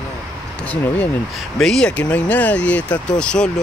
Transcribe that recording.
Casi no vienen. Veía que no hay nadie, está todo solo.